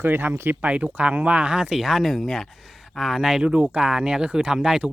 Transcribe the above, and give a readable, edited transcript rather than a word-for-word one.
เคยทำคลิปไปทุกครั้งว่า 5451 เนี่ย ในฤดูกาลเนี่ยก็คือทำได้ทุก